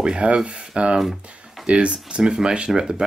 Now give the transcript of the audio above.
What we have is some information about the back.